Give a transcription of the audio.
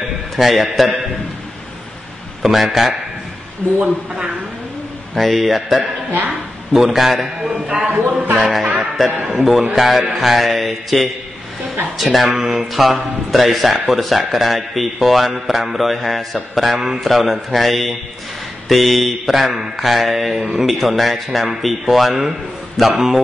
ថ្ងៃអាទិត្យប្រហែលកើត 4 5 ថ្ងៃអាទិត្យ4កើតហ្នឹងហើយអាទិត្យ4កើតខែជេស្ឋឆ្នាំថោះត្រីស័កពុទ្ធសករាជ2555ត្រូវនៅថ្ងៃទី5ខែមិថុនាឆ្នាំ2011។